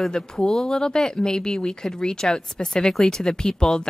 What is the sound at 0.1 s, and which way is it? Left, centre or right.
A woman's voice, centre.